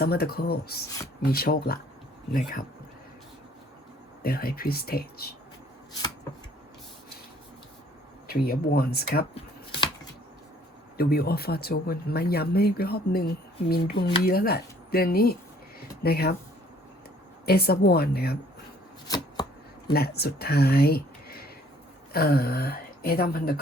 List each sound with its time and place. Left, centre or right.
0.0 s speech: left
4.2 s speech: left
8.3 s speech: left
10.9 s speech: left
15.8 s a sound: left
17.4 s a woman's voice: left
19.0 s chopping: centre
19.9 s speech: left